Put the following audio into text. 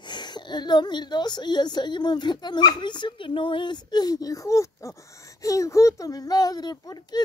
El 2012 y seguimos enfrentando un juicio que no es injusto. Injusto, mi madre, ¿por qué?